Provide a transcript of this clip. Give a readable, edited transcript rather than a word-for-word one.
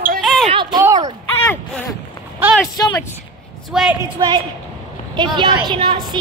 Out hard. Oh, so much sweat. It's wet. If y'all cannot see.